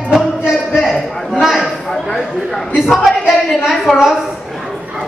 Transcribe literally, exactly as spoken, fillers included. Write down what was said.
Ló ń jẹ́ bẹ́ẹ̀. Knife. Is somebody getting a knife for us?